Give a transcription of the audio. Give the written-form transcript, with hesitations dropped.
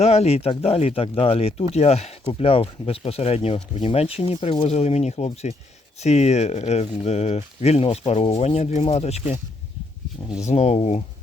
Далі, і так далі, і так далі. Тут я купляв безпосередньо в Німеччині, привозили мені хлопці ці вільного спаровування дві маточки. Знову.